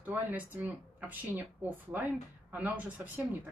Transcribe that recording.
Актуальность общения офлайн, она уже совсем не